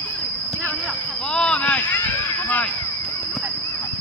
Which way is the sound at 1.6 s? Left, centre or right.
Left.